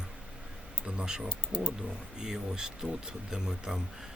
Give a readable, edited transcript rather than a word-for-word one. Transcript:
До нашого коду. І ось тут, де ми там.